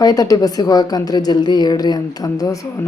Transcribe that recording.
5:30 ಬಸ್ಸಿಗೆ ಹೋಗಕ್ಕಂತ್ರಿ, ಜಲ್ದಿ ಹೇಳ್ರಿ ಅಂತಂದು. ಸೊ.